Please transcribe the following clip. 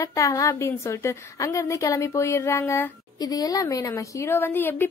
ஆகலாம் அப்படின்னு சொல்லிட்டு அங்கிருந்து கிளம்பி போயிடுறாங்க. இது எல்லாமே நம்ம ஹீரோ வந்து எப்படி